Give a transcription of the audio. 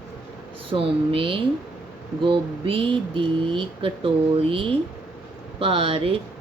سومے گوبھی دی کٹوری بھر۔